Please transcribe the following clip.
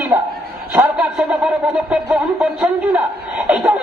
কিনা, সরকার সে ব্যাপারে পদক্ষেপ গ্রহণ করছেন কিনা, এইটা।